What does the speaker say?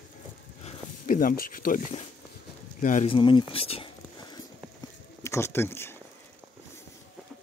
Підемо трошки в той бік для різноманітності картинки.